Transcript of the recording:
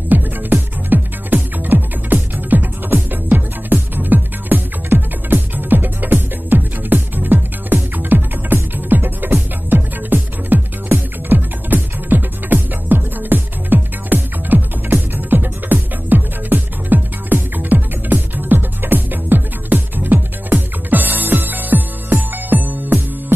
(no speech)